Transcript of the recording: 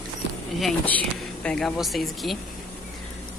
Gente, pegar vocês aqui.